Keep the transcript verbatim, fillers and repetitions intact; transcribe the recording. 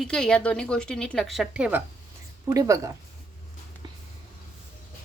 ठीक आहे, या दोन्ही गोष्टी नीट लक्षात ठेवा. पुढे बघा.